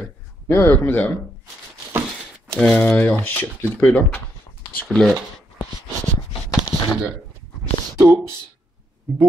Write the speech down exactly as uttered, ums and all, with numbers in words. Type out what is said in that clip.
Nu har jag kommit hem. Eh, jag har köpt lite prylar. Skulle lite Oops.